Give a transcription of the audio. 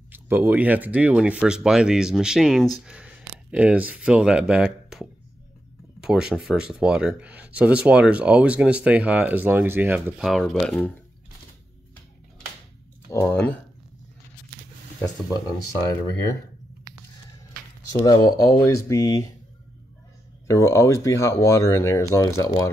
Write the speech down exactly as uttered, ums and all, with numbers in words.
But what you have to do when you first buy these machines is fill that back portion first with water. So this water is always gonna stay hot as long as you have the power button on. That's the button on the side over here. So that will always be, there will always be hot water in there as long as that water